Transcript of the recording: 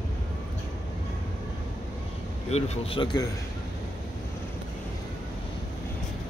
Beautiful sukkah.